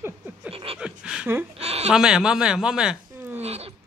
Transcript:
มาแม่ มาแม่ มาแม่